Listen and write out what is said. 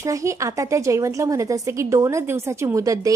ही आता त्या जयवंतला म्हणत असते की 2च दिवसाची मुदत दे.